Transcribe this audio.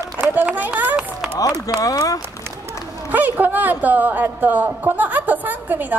ありがとうございます。あるか。はい、この後3組の。